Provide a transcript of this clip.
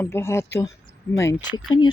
Набагато менший, звісно.